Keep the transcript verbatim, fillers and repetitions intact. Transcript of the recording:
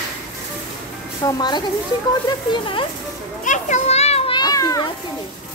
Tomara que a gente encontre aqui, né? Aqui, é aqui mesmo.